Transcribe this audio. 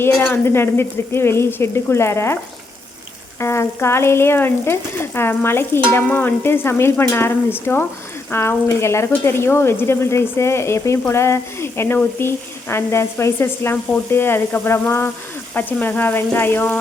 தான் வந்து நடந்துகிட்ருக்கு வெளியே ஷெட்டுக்குள்ளார. காலையிலேயே வந்துட்டு மழைக்கு இதமாக வந்துட்டு சமையல் பண்ண ஆரம்பிச்சிட்டோம். உங்களுக்கு எல்லாருக்கும் தெரியும், வெஜிடபிள் ரைஸு எப்பயும் போல் எண்ணெய் ஊற்றி அந்த ஸ்பைசஸ்லாம் போட்டு அதுக்கப்புறமா பச்சை மிளகாய், வெங்காயம்.